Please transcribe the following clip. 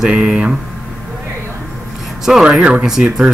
8 a.m. So right here we can see it Thursday.